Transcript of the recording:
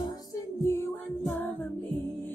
Losing you and loving me.